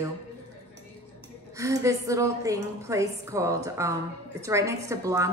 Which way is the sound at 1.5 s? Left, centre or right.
Centre.